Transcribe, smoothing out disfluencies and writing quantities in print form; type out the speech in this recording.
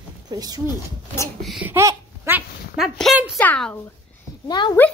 Pretty sweet. Hey, my pencil! Now with